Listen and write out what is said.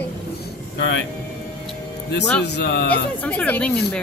All right. This is some sort of lingonberry.